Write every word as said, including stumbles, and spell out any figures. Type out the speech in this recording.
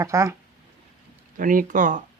นะคะ ตัวนี้ก็